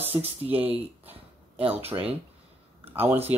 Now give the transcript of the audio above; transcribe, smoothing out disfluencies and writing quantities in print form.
68L train. I want to see.